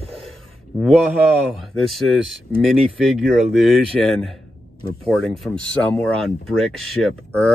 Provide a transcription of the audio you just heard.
Whoa, this is Minifigure Illusion reporting from somewhere on Brickship Earth.